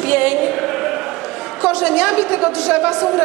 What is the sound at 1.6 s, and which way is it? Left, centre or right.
A man's voice, right.